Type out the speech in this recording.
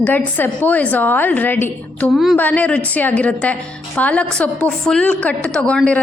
ಗಡ್ಸೆಪ್ಪು is all ready. ತುಂಬಾ ರುಚಿಯಾಗಿರುತ್ತೆ. ಪಾಲಕ್ ಸೊಪ್ಪು ಫುಲ್ ಕಟ್ಟು ತೊಗೊಂಡಿರೋ.